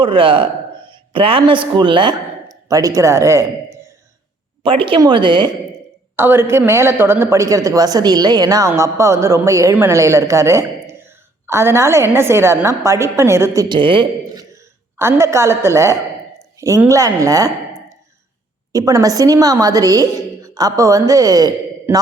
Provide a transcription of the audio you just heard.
ஒரு கிராமர் ஸ்கூலில் படிக்கிறாரு. படிக்கும்போது அவருக்கு மேலே தொடர்ந்து படிக்கிறதுக்கு வசதி இல்லை. ஏன்னா அவங்க அப்பா வந்து ரொம்ப ஏழ்மை நிலையில் இருக்கார். அதனால் என்ன செய்கிறாருன்னா, படிப்பை நிறுத்திட்டு அந்த காலத்தில் இங்கிலாந்தில் இப்போ நம்ம சினிமா மாதிரி அப்போ வந்து.